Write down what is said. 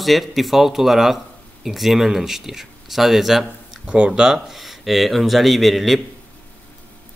Default olaraq XML ilə işləyir. Sadəcə Core-da öncəlik verilib.